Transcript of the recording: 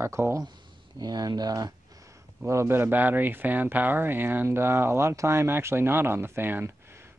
Charcoal and a little bit of battery fan power, and a lot of time actually not on the fan.